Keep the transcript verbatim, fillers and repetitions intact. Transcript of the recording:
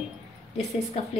जिससे इसका फ्लेवर।